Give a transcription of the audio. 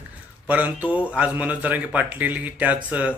परंतु आज मनोज जरांगे पाटील ही त्याच